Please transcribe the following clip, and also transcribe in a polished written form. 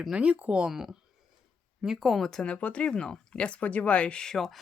Нікому. Нікому це не потрібно. Я сподіваюся, що